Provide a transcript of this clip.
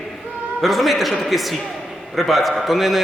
Ви розумієте, що таке сіть рибацька? То не